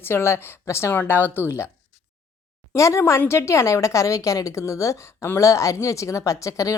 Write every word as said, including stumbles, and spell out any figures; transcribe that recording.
ഉള്ള പ്രശ്നങ്ങളുണ്ടാവത്തുമില്ല. ഞാനൊരു മൺചട്ടിയാണ് ഇവിടെ കറി വയ്ക്കാൻ എടുക്കുന്നത്. നമ്മൾ അരിഞ്ഞു വെച്ചിരിക്കുന്ന പച്ചക്കറികൾ.